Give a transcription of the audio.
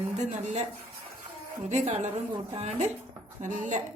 നല്ല ഒരു കളറും കൂട്ടാണ്ട് നല്ല.